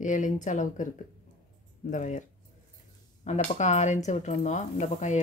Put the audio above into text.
7 inch அளவுக்கு இருக்குது இந்த ஒயர். அந்த பக்கம் 6 இன்ச்சு விட்டுருந்தோம், இந்த பக்கம்.